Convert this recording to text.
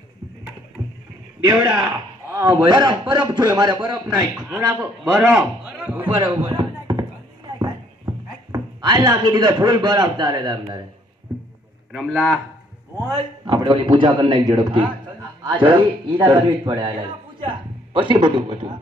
બેવડા. હા, બોલ. બરફ, બરફ જોઈએ મારે, બરફ નાખ. હું નાખું બરફ? ઉપર ઉપર. હાલ નાખી દીધો ફૂલ બરફ તારે તારે. રમલા. બોલ. આપણે ઓલી પૂજા કરી નાખ ઝડપથી. આ જલ્દી ઈના કરવી જ પડે હાલ. પછી બધું બધું.